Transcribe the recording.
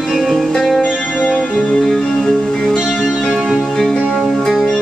(no speech)